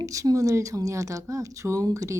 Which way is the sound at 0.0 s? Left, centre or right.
Right.